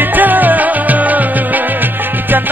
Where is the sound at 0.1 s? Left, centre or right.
Right.